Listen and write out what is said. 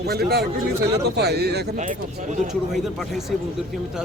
ওদের ছোট ভাইদের পাঠাইছি এবং ওদেরকে আমি।